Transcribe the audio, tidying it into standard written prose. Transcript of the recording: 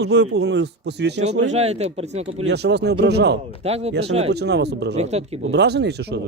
Службове посвідчення Ви своє. ображаєте працівника поліції. Я ще вас не ображав. Так, ви Я ще не ображаєте. починав вас ображати. Ви хто такі були? Ображений чи що?